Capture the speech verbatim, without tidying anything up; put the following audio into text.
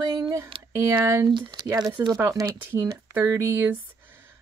And yeah, this is about nineteen thirties.